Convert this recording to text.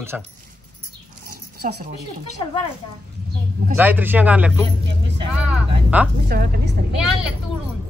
सांग. सासरवाडी. कशाला भरायचा? गायत्री, शेंगा आणल्या का तू? हा? मिसळ का निसतरी? मी आणल्या तोडून.